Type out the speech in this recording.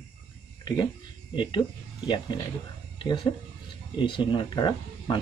গতিকে এইটো ইয়াত মিলাই দিবা, ঠিক আছে? এই চিহ্নৰ দ্বাৰা।